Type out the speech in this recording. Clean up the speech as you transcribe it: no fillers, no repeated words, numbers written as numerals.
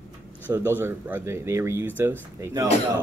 So those are they reuse those? No.